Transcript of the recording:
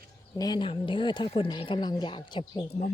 แนะนำเด้อถ้าคนไหนกำลังอยากจะปลูกมะ